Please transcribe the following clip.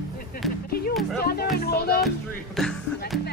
Can you stand there and hold them?